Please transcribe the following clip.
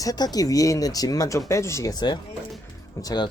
세탁기 위에 있는 짐만 좀 빼주시겠어요? 그럼 제가.